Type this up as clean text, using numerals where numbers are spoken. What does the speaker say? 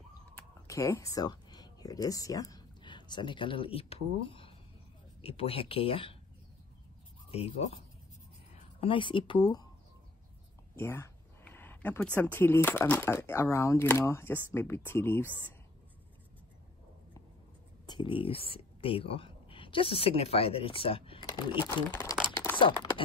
Okay, so here it is, yeah. So I make a little ipu, ipu heke, yeah. There you go. A nice ipu, yeah. And put some tea leaf around, you know, just maybe tea leaves. Tea leaves, there you go. Just to signify that it's a little ipu. So,